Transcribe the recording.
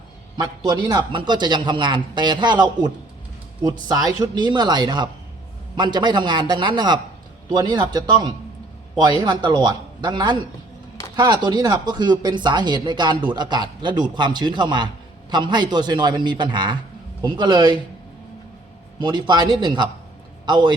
มันตัวนี้นะครับมันก็จะยังทำงาน แต่ถ้าเราอุดสายชุดนี้เมื่อไหร่นะครับ มันจะไม่ทำงานดังนั้นนะครับ ตัวนี้นะครับจะต้องปล่อยให้มันตลอด ดังนั้น ถ้าตัวนี้นะครับก็คือเป็นสาเหตุในการดูดอากาศและดูดความชื้นเข้ามาทำให้ตัว solenoid มันมีปัญหา ผมก็เลย modify นิดหนึ่งครับ เอาไอ้